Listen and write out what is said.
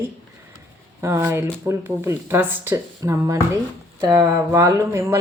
Helpful people trust నమ్మండి. వాళ్ళు మిమ్మల్ని.